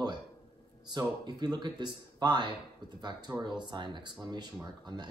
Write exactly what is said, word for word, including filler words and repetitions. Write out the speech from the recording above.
It. So if we look at this five with the factorial sign exclamation mark on the